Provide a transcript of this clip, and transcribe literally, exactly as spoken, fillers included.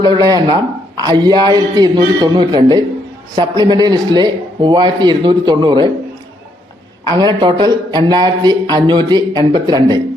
ഉള്ളവരുടെ എണ്ണം അയ്യായിരത്തി ഇരുന്നൂറ്റി തൊണ്ണൂറ്റി രണ്ട്, സപ്ലിമെന്ററി ലിസ്റ്റിലെ മൂവായിരത്തി ഇരുന്നൂറ്റി തൊണ്ണൂറ്, അങ്ങനെ ടോട്ടൽ എണ്ണായിരത്തി അഞ്ഞൂറ്റി എൺപത്തിരണ്ട്.